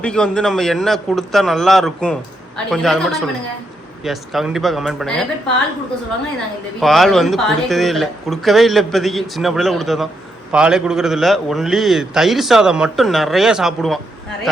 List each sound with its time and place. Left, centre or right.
0.0 s a man's voice: centre
6.7 s a man's voice: centre